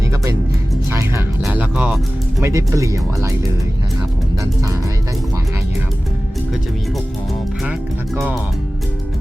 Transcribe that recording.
นี่ก็เป็นชายหาดแล้วก็ไม่ได้เปลี่ยวอะไรเลยนะครับผมด้านซ้ายด้านขวาอย่างเงี้ยครับ ก็จะมีพวกหอพักแล้วก็